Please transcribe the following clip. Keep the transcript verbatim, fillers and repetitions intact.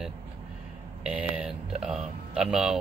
And um, I'm now.